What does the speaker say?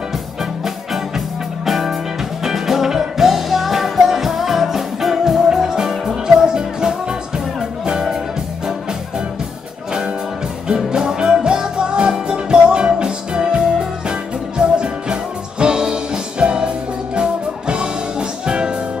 Gonna break out the hats and hooters when Josie comes home. We're gonna rev up the motor scooters when Josie comes home to stay. We're gonna park in the street.